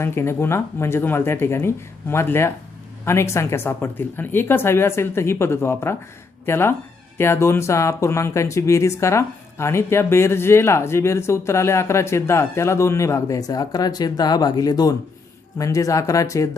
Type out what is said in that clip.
संख्येने गुणा, म्हणजे तुम्हाला त्या ठिकाणी मधल्या अनेक संख्या सापडतील. आणि एकच हवी असेल तर ही पद्धत वापरा. त्याला त्या दोन अपूर्णांकांची बेरीज करा आणि त्या बेरजेला, जे बेरीजचं उत्तर आले 11/10, त्याला दोनने भाग द्यायचा. 11/10 भागिले 2 म्हणजेच 11/10.